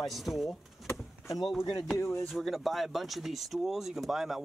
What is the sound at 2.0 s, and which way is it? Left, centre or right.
Speech, left.